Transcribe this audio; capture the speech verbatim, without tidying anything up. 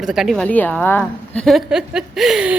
அதுக்காண்டி வலியா?